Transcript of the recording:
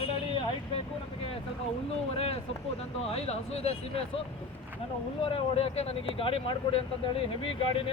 2 ಅಡಿ ಹೈಟ್ ಬೇಕು ನಮಗೆ, ಸ್ವಲ್ಪ ಹುಲ್ಲುವರೆ ಸೊಪ್ಪು, ನಂದು 5 ಹಸು ಇದೆ, ಸೀಮೆ ಹಸು, ನಾನು ಹುಲ್ಲುವರೆ ಹೊಡೆಯೋಕ್ಕೆ ನನಗೆ ಈ ಗಾಡಿ ಮಾಡಿಕೊಡಿ ಅಂತಂದೇಳಿ ಹೆವಿ ಗಾಡಿನೇ.